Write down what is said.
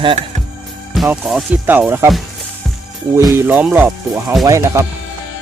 ฮะ เฮาก็เอาขี้เถ้านะครับ อุยล้อมรอบตั๋วเฮาไว้นะครับ